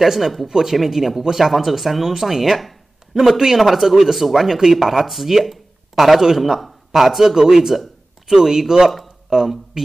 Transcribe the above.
但是呢不破前面低点，不破下方这个30分钟上沿。那么对应的话呢，这个位置是完全可以把它直接把它作为什么呢？把这个位置作为一个。